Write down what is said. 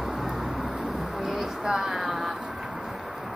He visto a.